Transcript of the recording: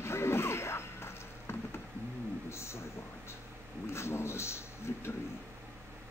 Noob Saibot. Flawless victory.